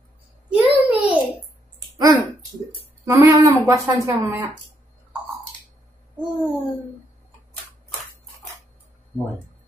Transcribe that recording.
Yummy. Mamaya na, mag-wash hands ka mamaya. Why?